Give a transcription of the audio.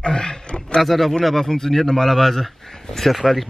Das hat auch wunderbar funktioniert normalerweise. Ist ja freilich.